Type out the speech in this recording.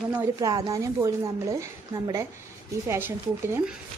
ഒരു പ്രാധാന്യം പോലും നമ്മൾ നമ്മുടെ ഈ ഫാഷൻ ഫ്രൂട്ടിന്.